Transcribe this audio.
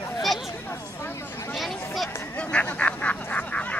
Sit. Annie, sit.